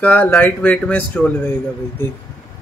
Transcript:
का light weight में stall रहेगा भाई। देखिए।